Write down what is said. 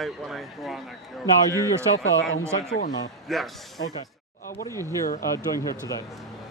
Now, are you yourself a homosexual or no? Yes. Okay. What are you here doing here today?